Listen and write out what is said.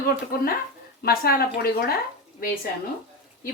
కొట్టుకున్న మసాలా పొడి కూడా వేసాను.